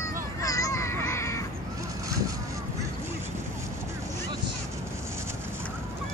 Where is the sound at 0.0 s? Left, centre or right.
Centre.